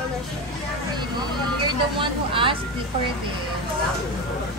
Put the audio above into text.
Really? You're the one who asked me for this.